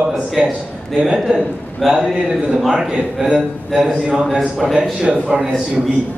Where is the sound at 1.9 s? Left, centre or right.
Centre.